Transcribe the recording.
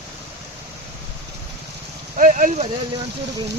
ಅಲ್ಲಿ ಬನ್ನಿ, ಅಲ್ಲಿ ಒಂಚೂರು.